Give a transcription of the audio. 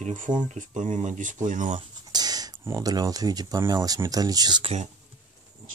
Телефон, то есть помимо дисплейного модуля, вот видите, помялась металлическая.